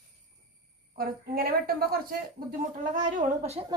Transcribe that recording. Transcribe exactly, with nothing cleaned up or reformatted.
കുറ- ഇങ്ങനെ വെട്ടുമ്പോൾ കുറച്ച് ബുദ്ധിമുട്ടുള്ള കാര്യമാണ്, പക്ഷെ.